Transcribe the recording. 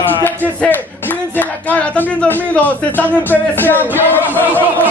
THC, mírense la cara, están bien dormidos, están en PVC.